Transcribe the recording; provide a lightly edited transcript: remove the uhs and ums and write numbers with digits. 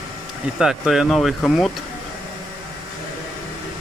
І так, то є новий хомут.